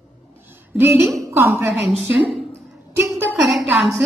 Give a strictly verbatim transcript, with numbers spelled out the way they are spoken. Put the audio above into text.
Reading comprehension. Tick the correct answer.